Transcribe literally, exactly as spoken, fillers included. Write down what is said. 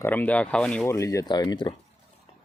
કરમદા ખાવાની ઓર લઈ જતા હોય મિત્રો.